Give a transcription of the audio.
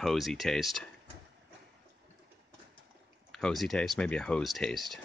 Hosey taste. Hosey taste? Maybe a hose taste.